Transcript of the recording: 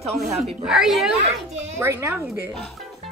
Told me happy birthday. Are you? I did. Right now he did.